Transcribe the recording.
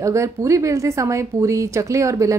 अगर पूरी बेलते समय पूरी चकले और बेलन।